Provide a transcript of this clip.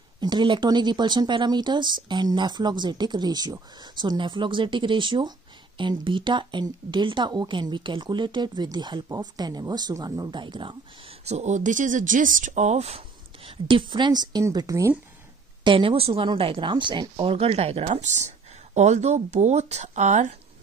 Interelectronic repulsion parameters and Nephelauxetic ratio. So Nephelauxetic ratio and beta and delta O can be calculated with the help of Tanabe-Sugano diagram. So this is a gist of difference in between Tanabe-Sugano diagrams and Orgel diagrams. Although both are